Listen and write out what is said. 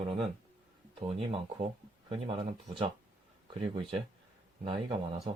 돈이 많고 흔히 말하는 부자, 그리고 이제 나이가 많아서.